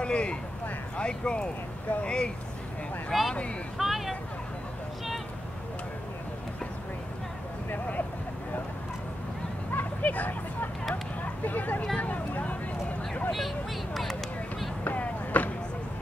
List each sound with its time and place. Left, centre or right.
0.0 s speech: left
3.1 s speech: centre
9.8 s a sound: left
11.4 s speech: left
12.0 s vehicle: left
14.9 s a sound: left